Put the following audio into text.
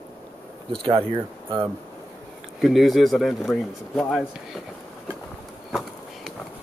Just got here. Good news is I didn't have to bring any supplies.